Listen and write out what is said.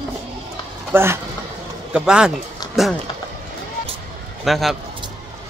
ไป กลับบ้าน ได้ นะครับ